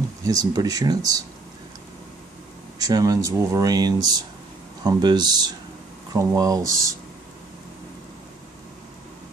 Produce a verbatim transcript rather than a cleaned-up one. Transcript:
Here's some British units. Shermans, Wolverines, Humbers, Cromwells.